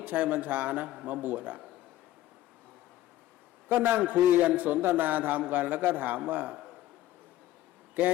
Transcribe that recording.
ชัยบัญชานะมาบวชอ่ะ ก็นั่งคุยกันสนทนาธรรมกัน แล้วก็ถามว่า แก